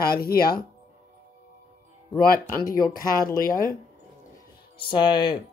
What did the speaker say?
Card here, right under your card, Leo. So